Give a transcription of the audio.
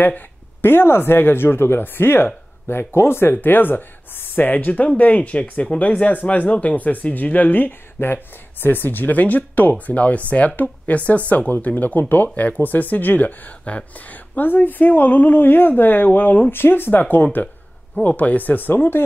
Pelas regras de ortografia, né, com certeza, sede também tinha que ser com dois S, mas não tem um C cedilha ali, né? C cedilha vem de to, final exceto, exceção. Quando termina com to, é com C cedilha, né? Mas enfim, o aluno não ia, né? O aluno tinha que se dar conta. Opa, exceção não tem.